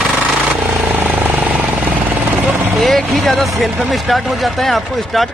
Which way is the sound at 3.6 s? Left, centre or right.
Centre.